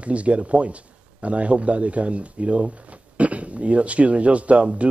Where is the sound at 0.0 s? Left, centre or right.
Right.